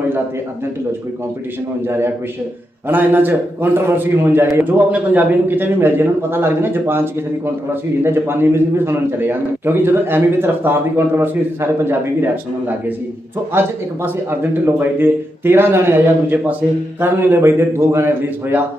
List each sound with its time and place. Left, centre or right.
1.9 s a man's voice: right